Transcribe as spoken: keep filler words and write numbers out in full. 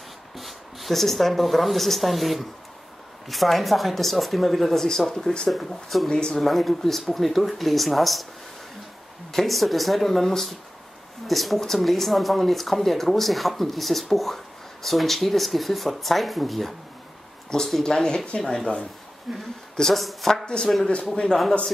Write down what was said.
Das ist dein Programm, das ist dein Leben. Ich vereinfache das oft immer wieder, dass ich sage, du kriegst ein Buch zum Lesen, solange du das Buch nicht durchgelesen hast, kennst du das nicht und dann musst du das Buch zum Lesen anfangen und jetzt kommt der große Happen, dieses Buch. So entsteht das Gefühl von Zeit in dir. Du musst in kleine Häppchen einteilen. Das heißt, Fakt ist, wenn du das Buch in der Hand hast,